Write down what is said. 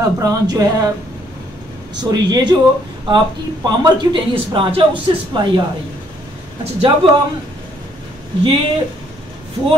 Branch जो है, sorry, ये जो आपकी Palmer cutaneous branch है उससे सप्लाई आ रही है। अच्छा, जब हम ये फोर